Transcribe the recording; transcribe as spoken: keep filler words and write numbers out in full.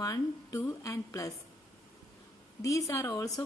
One, two and plus. These are also.